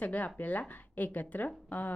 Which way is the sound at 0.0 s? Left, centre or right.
Left.